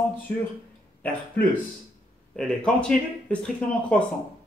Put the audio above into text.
Sur R+. Elle est continue et strictement croissante.